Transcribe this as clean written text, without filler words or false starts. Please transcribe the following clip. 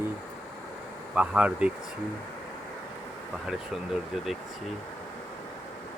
পাহাড় দেখছি, পাহাড়ের সৌন্দর্য দেখছি।